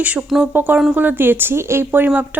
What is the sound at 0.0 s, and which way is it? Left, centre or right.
Speech, centre.